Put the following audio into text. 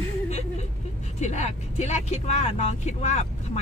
ทีแรกคิดว่าน้องคิดว่าทำไม